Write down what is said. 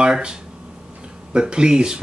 Art, but please